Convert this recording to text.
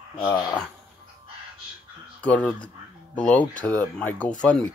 Go to below to my GoFundMe.